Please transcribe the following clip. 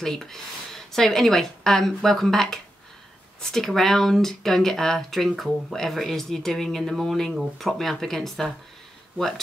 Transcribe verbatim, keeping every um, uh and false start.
Sleep. So anyway, um, welcome back. Stick around, go and get a drink or whatever it is you're doing in the morning, or prop me up against the work.